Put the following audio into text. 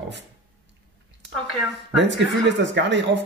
Auf. Okay. Wenn das Gefühl ist, dass gar nicht